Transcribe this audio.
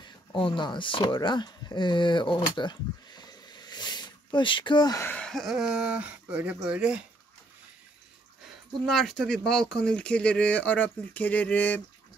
Ondan sonra orada başka böyle böyle. Bunlar tabii Balkan ülkeleri, Arap ülkeleri.